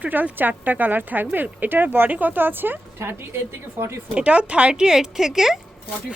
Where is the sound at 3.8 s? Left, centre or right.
Right.